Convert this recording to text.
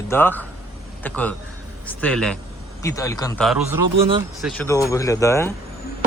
Дах, така стеля під алькантару зроблена, все чудово виглядає.